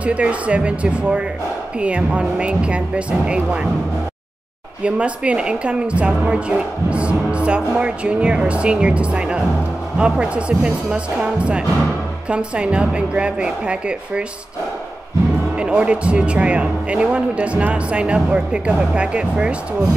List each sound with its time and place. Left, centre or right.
0.0 s a woman's voice: centre
4.8 s a woman's voice: centre
15.5 s a woman's voice: centre